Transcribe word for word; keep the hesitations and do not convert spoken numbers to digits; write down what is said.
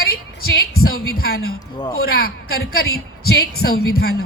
Check संविधान, कोरा करकरीत check संविधान.